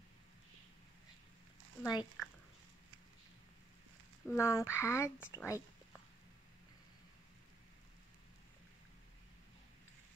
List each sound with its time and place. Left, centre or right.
1.8 s speech: centre
4.3 s speech: centre